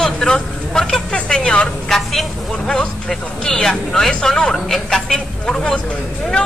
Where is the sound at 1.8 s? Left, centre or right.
Centre.